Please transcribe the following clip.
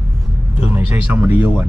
Đường này xây xong rồi đi vô.